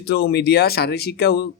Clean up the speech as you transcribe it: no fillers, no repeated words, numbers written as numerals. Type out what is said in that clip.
ও media, শারীরিক শিক্ষা ও।